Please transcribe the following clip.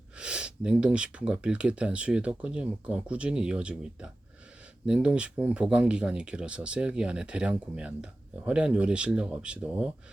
냉동식품과 밀키트한 수요도 꾸준히 이어지고 있다. 냉동식품은 보관기간이 길어서 세일 기간에 대량 구매한다. 화려한 요리 실력 없이도.